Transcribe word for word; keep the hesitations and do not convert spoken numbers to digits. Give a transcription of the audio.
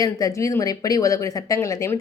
அந்த தஜ்வீத் முறைப்படி ஓதக்கூடிய சட்டங்கள் எல்லாத்தையுமே.